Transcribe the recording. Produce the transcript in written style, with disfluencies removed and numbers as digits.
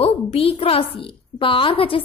B cross ஏ. இப்போ RHS.